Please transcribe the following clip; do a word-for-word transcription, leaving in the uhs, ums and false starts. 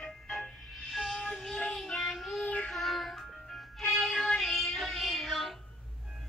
姑娘呀你好，嘿噜哩噜哩噜。